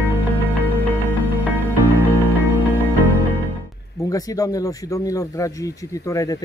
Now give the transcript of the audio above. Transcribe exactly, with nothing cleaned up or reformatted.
Bun găsit, doamnelor și domnilor, dragii cititori ai.